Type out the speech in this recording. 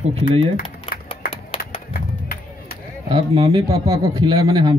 को खिलाइए। आप मम्मी पापा को खिलाए माने हम।